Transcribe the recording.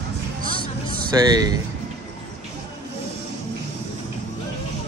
Say.